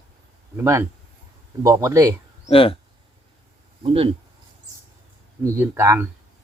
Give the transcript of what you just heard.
เห็นมันบอกหมดเลย เออ มึงดุนนี่ยืนกลาง